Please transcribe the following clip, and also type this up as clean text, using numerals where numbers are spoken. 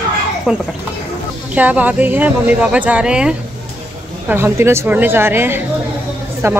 Phone पकड़। Cab आ गई है, मम्मी पापा जा रहे हैं और हम तीनों छोड़ने जा रहे हैं। सामान।